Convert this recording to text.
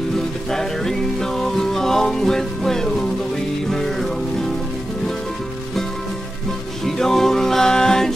the Trattorino along with Will the Weaver. Oh. She don't lie.